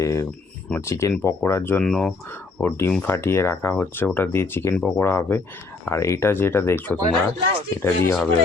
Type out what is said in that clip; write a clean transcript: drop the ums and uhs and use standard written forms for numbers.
Chicken পকোড়ার জন্য ও ডিম ফাটিয়ে রাখা হচ্ছে, ওটা দিয়ে চিকেন পকোড়া হবে। আর এইটা যেটা দেখছো তোমরা, এটা দিয়ে হবে।